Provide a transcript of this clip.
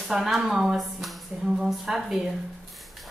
Só na mão, assim, vocês não vão saber.